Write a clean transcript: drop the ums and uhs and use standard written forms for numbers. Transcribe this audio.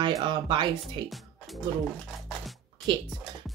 My bias tape little kit.